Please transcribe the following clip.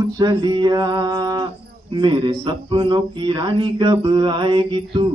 चलिया, मेरे सपनों की रानी कब आएगी तू।